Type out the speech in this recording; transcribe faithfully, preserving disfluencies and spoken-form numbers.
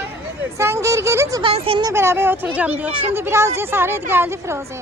Sen geri gelince ben seninle beraber oturacağım diyor. Şimdi biraz cesaret geldi Firuze'ye.